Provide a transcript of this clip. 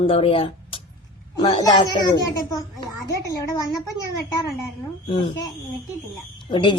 എന്താ പറയാ, ഇതാക്കരുത്. ആദ്യമായിട്ടല്ല, ഇവിടെ വന്നപ്പോ ഞാൻ വെട്ടാറുണ്ടായിരുന്നു, പക്ഷെ വെട്ടിയിട്ടില്ല. വെട്ടി.